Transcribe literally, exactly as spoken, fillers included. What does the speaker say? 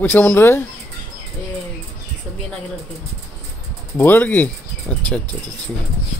किसका मुंड रहे? ये सबीना के लड़के का। वो लड़की? अच्छा अच्छा अच्छा, ठीक है।